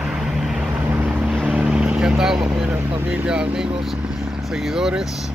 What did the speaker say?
Aquí andamos, miren, familia, amigos, seguidores.